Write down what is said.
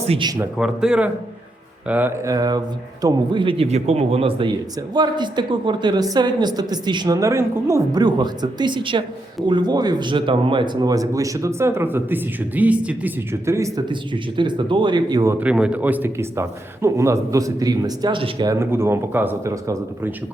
Класична квартира в тому вигляді, в якому вона здається. Вартість такої квартири середньостатистична на ринку, ну, в Брюгах це 1000, у Львові вже там мається на увазі ближче до центру, це 1200, 1300, 1400 доларів, і ви отримаєте ось такий стан. Ну, у нас досить рівна стяжечка, я не буду вам показувати, розказувати про іншу.